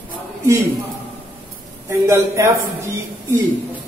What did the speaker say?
E, angle FGE।